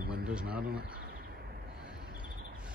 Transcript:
Windows now, doesn't it?